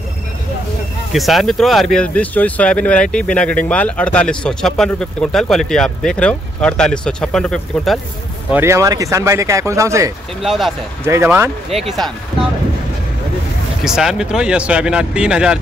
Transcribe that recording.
किसान मित्रों, RBS 2024 soybean variety बिना ग्रेडिंग माल 4856 रुपये प्रति क्विंटल। क्वालिटी आप देख रहे हो, 4856 रुपये प्रति क्विंटल। और ये हमारे किसान भाई लेके आए कौन सा से? सिमलावदा से। जय जवान जय किसान। किसान मित्रों, यह सोयाबीन आज 3000।